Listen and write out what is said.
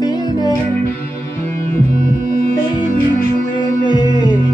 Baby, we winning.